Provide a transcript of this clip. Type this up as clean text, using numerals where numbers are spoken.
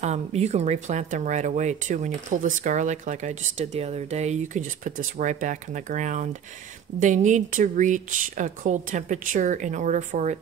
You can replant them right away too. When you pull this garlic, like I just did the other day, you can just put this right back in the ground. They need to reach a cold temperature in order for it